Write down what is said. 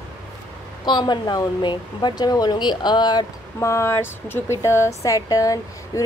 Common noun में। But जब मैं बोलूँगी Earth, Mars, Jupiter, Saturn,